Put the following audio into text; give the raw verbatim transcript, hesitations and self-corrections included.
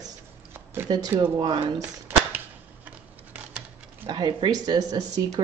With the Two of Wands. The High Priestess, a secret.